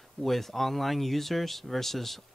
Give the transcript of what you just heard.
with online users versus